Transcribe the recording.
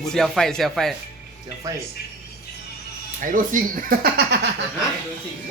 เสียไฟเสียไฟ เสียไฟ ไฮโดรซิ่ง